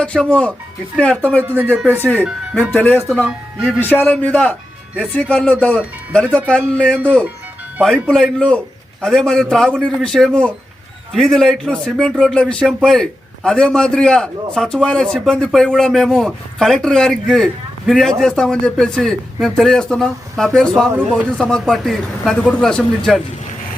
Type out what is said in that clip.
నిర్లక్ష్యము ఇట్నే అర్థమవుతుందని చెప్పేసి మేము తెలియజేస్తున్నాం. ఈ విషయాల మీద ఎస్సీ కాలనీ, దళిత కాలనీ యందు పైపు లైన్లు, అదే మాదిరి త్రాగునీరు విషయము, వీధి లైట్లు, సిమెంట్ రోడ్ల విషయంపై, అదే మాదిరిగా సచివాలయ సిబ్బందిపై కూడా మేము కలెక్టర్ గారికి ఫిర్యాదు చేస్తామని చెప్పేసి మేము తెలియజేస్తున్నాం. నా పేరు స్వాములు, Bahujan Samaj party Nandikotkur assembly incharge.